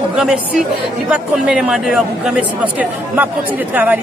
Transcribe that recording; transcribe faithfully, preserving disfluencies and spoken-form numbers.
Granmesi, li pat konn mennen m andeyò pou granmesi paske m ap kontinye travay.